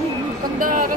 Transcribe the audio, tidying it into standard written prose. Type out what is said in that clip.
Когда.